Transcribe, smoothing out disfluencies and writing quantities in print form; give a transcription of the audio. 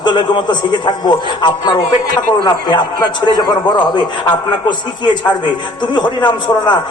ভদ্রলোকের মতো সেজে থাকবো। আপনার অপেক্ষা করুন, আপনি আপনার ছেলে যখন বড় হবে আপনাকেও শিখিয়ে ছাড়বে। তুমি হরিনাম শোনো না।